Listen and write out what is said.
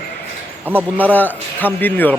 Ama bunlara tam bilmiyorum.